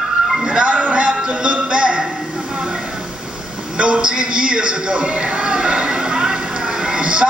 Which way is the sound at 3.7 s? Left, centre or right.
Right.